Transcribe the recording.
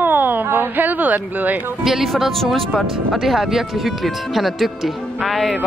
Hvor helvede er den blevet af? Vi har lige fundet et solspot, og det her er virkelig hyggeligt. Han er dygtig. Ej, hvor